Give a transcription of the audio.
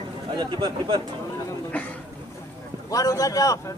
अच्छा, keeper, keeper. उधर जाओ।